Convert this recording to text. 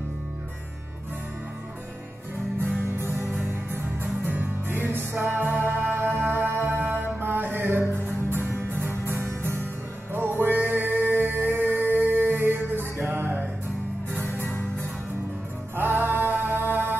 Inside my head, away in the sky, I